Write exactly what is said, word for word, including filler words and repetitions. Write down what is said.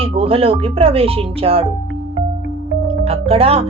గుహలోకి ప్రవేశించాడు. అక్కడ.